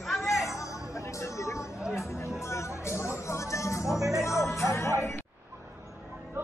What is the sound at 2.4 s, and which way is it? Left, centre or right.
Speech, left.